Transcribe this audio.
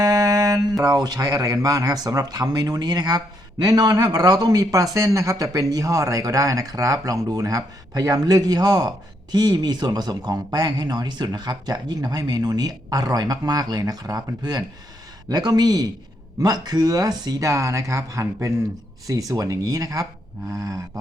เราใช้อะไรกันบ้างนะครับสำหรับทำเมนูนี้นะครับ แน่นอนครับเราต้องมีปลาเส้นนะครับจะเป็นยี่ห้ออะไรก็ได้นะครับ ลองดูนะครับ พยายามเลือกยี่ห้อที่มีส่วนผสมของแป้งให้น้อยที่สุดนะครับ จะยิ่งทำให้เมนูนี้อร่อยมากๆเลยนะครับเพื่อนๆ แล้วก็มีมะเขือสีดานะครับ หั่นเป็น 4 ส่วนอย่างนี้นะครับ